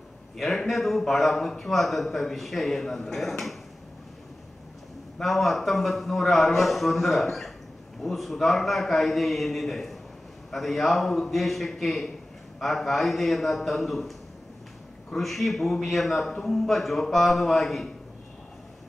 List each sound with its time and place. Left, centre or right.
0.4 s a man's voice: centre
5.2 s a man's voice: centre